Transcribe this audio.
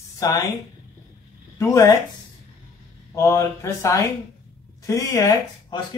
Sin 2x और फिर sin 3x और उसके।